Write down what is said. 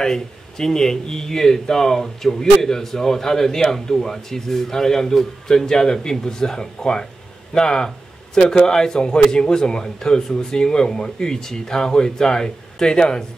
在今年1月到9月的时候，它的亮度啊，其实它的亮度增加的并不是很快。那这颗埃松彗星为什么很特殊？是因为我们预期它会在最亮的。